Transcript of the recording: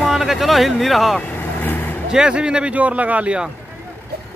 मान के चलो हिल नहीं रहा, जेसीबी ने भी जोर लगा लिया।